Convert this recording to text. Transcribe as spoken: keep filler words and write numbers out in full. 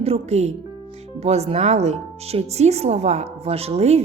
Руки, бо знали, що ці слова важливі.